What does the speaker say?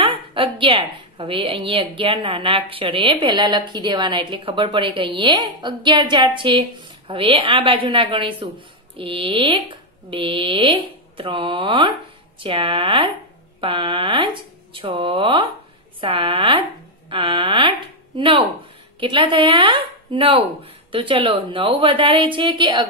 11. હવે અહીંયા 11 નાના અક્ષરે પહેલા લખી દેવાના, એટલે ખબર પડે કે અહીંયા 11 ઝાડ છે. હવે આ બાજુના ગણીશું. 1, 2, 3, 4, 5, 6, 7, 8, 9. કેટલા થયા? 9. તો ચલો, 9 વધારે છે કે